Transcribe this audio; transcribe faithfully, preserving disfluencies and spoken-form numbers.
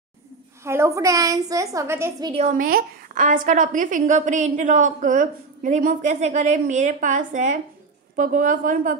Hello friends, स्वागत है इस वीडियो में। आज का topic fingerprint lock remove कैसे करें। मेरे पास है पोको का फ़ोन।